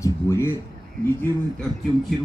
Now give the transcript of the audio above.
Категории лидирует Артем.